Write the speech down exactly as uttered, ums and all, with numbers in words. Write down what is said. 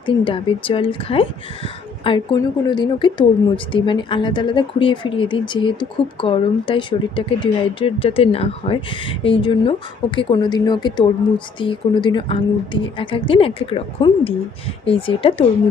দিন ডাবের জল খায়, আর কোনো কোনো দিন ওকে তরমুজ দিই, মানে আলাদা আলাদা ঘুরিয়ে ফিরিয়ে দিই। যেহেতু খুব গরম, তাই শরীরটাকে ডিহাইড্রেট যাতে না হয় এই জন্য ওকে কোনো দিনও ওকে তরমুজ দিই, কোনো দিনও আঙুর দিই, এক এক দিন এক এক রকম দিই। এই যে এটা তরমুজ।